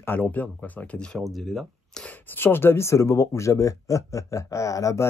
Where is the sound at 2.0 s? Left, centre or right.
Left.